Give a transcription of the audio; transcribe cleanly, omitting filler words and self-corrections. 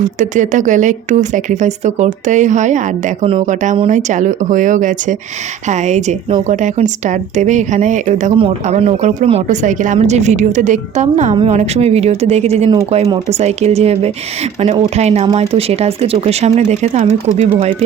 ঘুরতে যেতে গেলে একটু স্যাক্রিফাইস তো করতেই হয়। আর দেখো নৌকাটা মনে হয় চালু হয়েও গেছে। হ্যাঁ, এই যে নৌকাটা এখন স্টার্ট দেবে। এখানে দেখো আবার নৌকার উপরে মোটর সাইকেল। আমরা যে ভিডিওতে দেখতাম না, আমি অনেক সময় ভিডিওতে দেখেছি যে নৌকায় মোটর সাইকেল যেভাবে মানে ওঠায় নামায়, তো সেটা আজকে চোখের সামনে দেখে তো আমি খুবই ভয় পেয়ে।